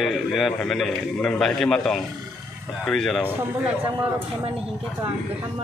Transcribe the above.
Rina phaimani nwng bahai khe ma tong kwrwi jorao? Sombulal Chakma oro phaimani hinkhe to ang kaham.